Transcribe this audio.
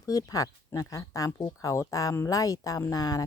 พืชผักนะคะ ตามภูเขาตามไร่ตามนานะ